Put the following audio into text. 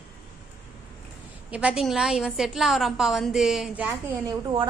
இங்கே பார்த்தீங்களா, இவன் செட்டில் ஆகிறான்ப்பா வந்து. ஜாக்கு என்னை விட்டு ஓட.